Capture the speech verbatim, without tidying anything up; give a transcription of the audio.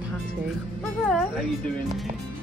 Patty. How are you doing?